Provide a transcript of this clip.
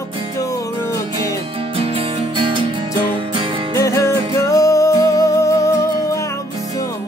The door again. Don't let her go out with someone.